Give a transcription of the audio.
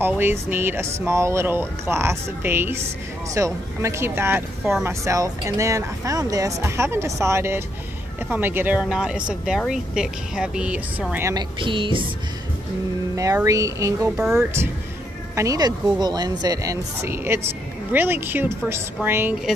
Always need a small little glass vase, so I'm gonna keep that for myself. And then I found this. I haven't decided if I'm gonna get it or not. It's a very thick, heavy ceramic piece. Mary Englebert. I need to Google lens it and see. It's really cute for spring.